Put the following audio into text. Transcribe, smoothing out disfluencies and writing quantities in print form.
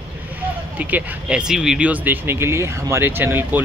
ठीक है, ऐसी वीडियोस देखने के लिए हमारे चैनल को।